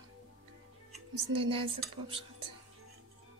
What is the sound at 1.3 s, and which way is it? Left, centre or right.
Speech, centre.